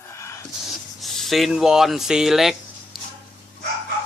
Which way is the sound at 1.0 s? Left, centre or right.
Centre.